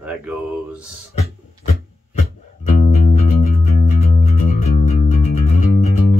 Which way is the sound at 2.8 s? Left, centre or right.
Centre.